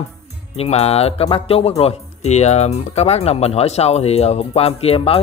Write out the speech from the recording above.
Nhưng mà các bác chốt mất rồi. Thì các bác nào mình hỏi sau thì hôm qua hôm kia em báo.